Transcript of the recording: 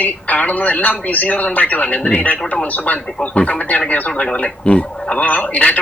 കാണുന്നതെല്ലാം PC George ഉണ്ടാക്കിയതാണ്. എന്തിന് ഈരാറ്റുപേട്ട മുനിസിപ്പാലിറ്റി മുനിസിപ്പൽ കമ്മിറ്റിയാണ് കേസ് കൊടുക്കുന്നത് അല്ലേ? അപ്പോ ഈരാറ്റുപേട്ട.